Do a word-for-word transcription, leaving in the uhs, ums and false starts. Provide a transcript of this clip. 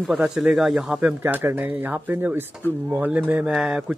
पता चलेगा यहाँ पे हम क्या करने हैं। यहाँ पे ना इस मोहल्ले में मैं कुछ।